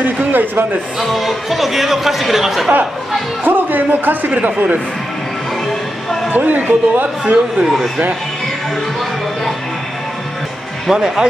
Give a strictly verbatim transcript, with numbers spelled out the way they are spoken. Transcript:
り君が一番です。あのこのゲームを貸してくれました。あ、このゲームを貸してくれたそうです。ということは強いということですね。まあね、